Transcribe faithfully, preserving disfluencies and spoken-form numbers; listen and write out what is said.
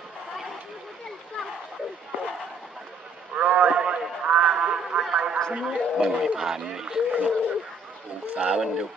มันไม่ผ่านนี่ องศามันดู